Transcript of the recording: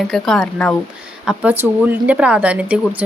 കാരണമാവും. അപ്പോൾ ചൂലിന്റെ പ്രാധാന്യത്തെക്കുറിച്ച്.